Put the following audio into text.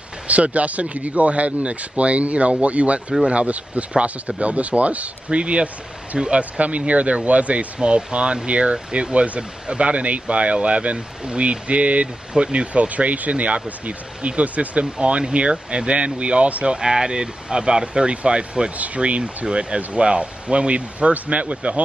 So Dustin, could you go ahead and explain, you know, what you went through and how this process to build this was? Previous to us coming here, there was a small pond here. It was about an 8 by 11. We did put new filtration, the Aquascaphe ecosystem on here, and then we also added about a 35-foot stream to it as well. When we first met with the